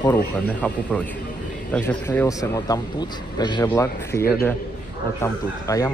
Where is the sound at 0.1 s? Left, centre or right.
Centre.